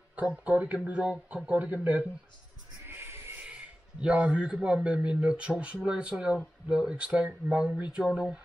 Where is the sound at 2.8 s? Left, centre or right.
Right.